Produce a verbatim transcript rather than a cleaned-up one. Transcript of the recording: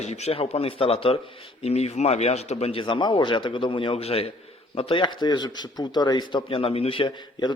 Przyjechał pan instalator i mi wmawia, że to będzie za mało, że ja tego domu nie ogrzeję. No to jak to jest, że przy półtorej stopnia na minusie ja